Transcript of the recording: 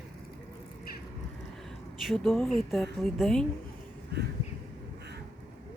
Чудовий теплий день.